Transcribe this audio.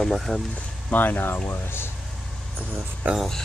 On my hand. Mine are worse. Oh.